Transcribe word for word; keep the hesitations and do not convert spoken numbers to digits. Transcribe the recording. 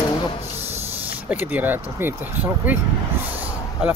Uno. E che dire altro, niente, sono qui alla